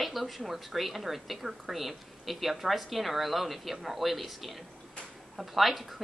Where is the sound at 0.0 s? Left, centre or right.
Centre.